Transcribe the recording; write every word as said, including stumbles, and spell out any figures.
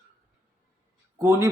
कोणी.